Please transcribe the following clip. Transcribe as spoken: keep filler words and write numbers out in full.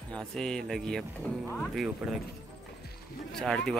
यहाँ से लगी है पूरी ऊपर तक चार दीवार।